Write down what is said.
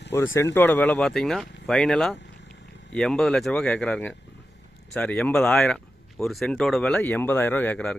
ஒரு சென்ட்டோட விலை பார்த்தீங்கன்னா ஃபைனலாக 80 லட்ச ரூபா கேட்குறாருங்க. சாரி, 80,000. ஒரு சென்ட்டோட விலை 80,000 ரூபா கேட்குறாருங்க.